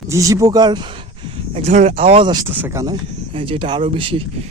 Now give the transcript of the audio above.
ঝিঝি পোকার এক ধরনের আওয়াজ আসতেছে কানে, যেটা আরও বেশি।